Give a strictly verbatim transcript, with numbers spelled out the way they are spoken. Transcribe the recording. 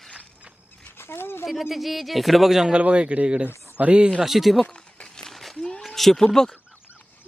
तिनं तिची इकडे बघ, जंगल बघ इकडे इकडे. अरे राशी, ते बघ, शेपूट बघ.